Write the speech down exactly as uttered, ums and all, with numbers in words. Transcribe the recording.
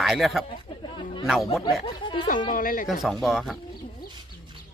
ายเลยครับ เน่าหมดเลย ทั้งสองบอเลยแหละ เครื่องสองบอครับ